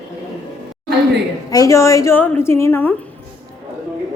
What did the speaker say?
এই যে লুচি নিয়ে নামা।